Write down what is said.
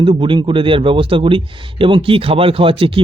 কিন্তু ব্রুডিং করে দেওয়ার ব্যবস্থা করি এবং কি খাবার খাওয়াচ্ছে, কি।